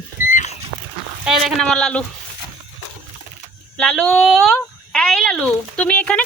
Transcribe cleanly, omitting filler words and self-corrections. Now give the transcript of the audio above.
এই দেখেন আমার লালু, লালু, এই লালু, তুমি এখানে।